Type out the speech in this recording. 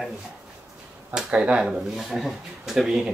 ตั้งไกลได้แบบนี้นะมันจะมีเห็น